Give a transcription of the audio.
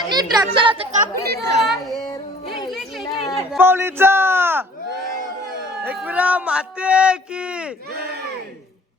नीट राख, चला आता काकू नीट राख. पावलीचा एकविरा माते की.